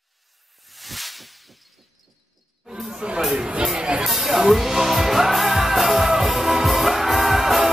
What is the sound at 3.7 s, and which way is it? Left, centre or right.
Music, right.